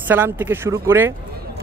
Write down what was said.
সালাম থেকে শুরু করে।